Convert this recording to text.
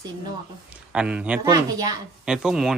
เส้นนอก อันเห็ดพุง ขยะ เห็ดพุงหมู